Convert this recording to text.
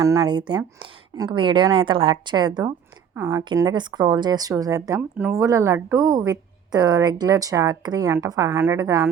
అన్న అడిగితే. ఇంక వీడియోని అయితే లైక్ చేయొద్దు, కిందకి స్క్రోల్ చేసి చూసేద్దాం. నువ్వుల లడ్డు విత్ రెగ్యులర్ చాక్రీ అంటే 500 గ్రామ్స్.